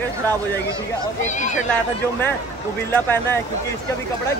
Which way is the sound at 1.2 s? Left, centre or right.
Left.